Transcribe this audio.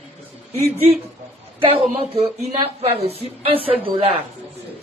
Il dit carrément qu'il n'a pas reçu un seul dollar.